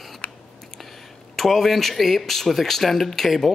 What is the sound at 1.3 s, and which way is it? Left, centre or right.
Speech, centre.